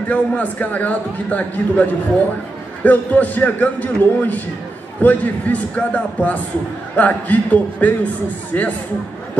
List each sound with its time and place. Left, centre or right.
0.1 s a man's voice: centre